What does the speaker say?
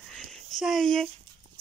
下一页。